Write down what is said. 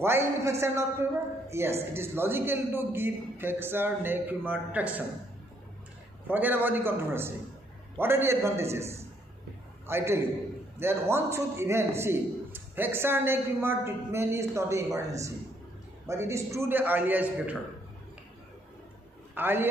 Why in fracture neck femur? Yes, it is logical to give fracture neck femur traction. Forget about the controversy. What are the advantages? I tell you that one should even see, fracture neck femur treatment is not an emergency, but it is true the earlier is better. Earlier.